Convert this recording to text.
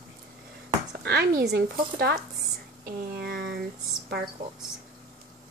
So I'm using polka dots and sparkles.